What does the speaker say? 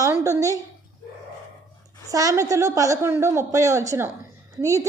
బాగుంటుంది. సామెతలు 11:30 వచనం. నీతి.